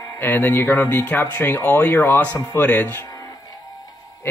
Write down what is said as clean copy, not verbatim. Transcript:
And then you're going to be capturing all your awesome footage.